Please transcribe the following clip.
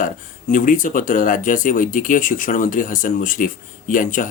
निवडीचं पत्र राज्याचे वैद्यकीय शिक्षण मंत्री हसन मुश्रीफ यांच्या.